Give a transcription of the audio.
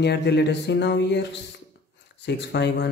Here let us see now here 651.